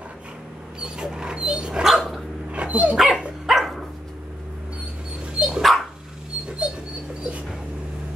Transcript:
(no speech)